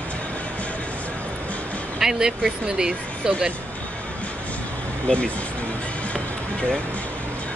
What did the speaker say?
I live for smoothies. So good. Love me some smoothies. Okay.